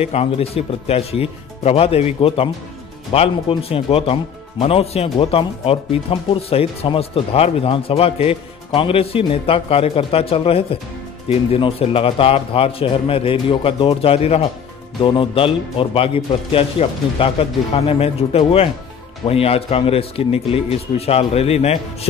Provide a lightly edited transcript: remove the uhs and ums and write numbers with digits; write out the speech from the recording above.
कांग्रेसी प्रत्याशी प्रभा देवी गौतम, बाल मुकुंद सिंह गौतम, मनोज सिंह गौतम और पीथमपुर सहित समस्त धार विधानसभा के कांग्रेसी नेता कार्यकर्ता चल रहे थे। 3 दिनों से लगातार धार शहर में रैलियों का दौर जारी रहा। दोनों दल और बागी प्रत्याशी अपनी ताकत दिखाने में जुटे हुए हैं। वहीं आज कांग्रेस की निकली इस विशाल रैली ने।